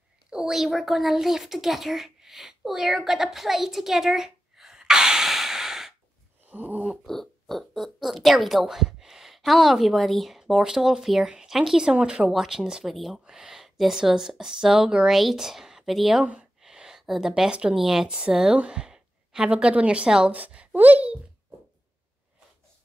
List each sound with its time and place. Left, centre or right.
0.3 s speech: centre
6.4 s a sound: right
7.1 s a woman's voice: centre
12.3 s a woman's voice: centre
12.8 s speech: centre
13.2 s a woman's voice: centre
15.0 s speech: centre
16.6 s a sound: centre
17.5 s speech: right
17.7 s a woman's voice: centre; by 20.7 s right
20.7 s a sound: right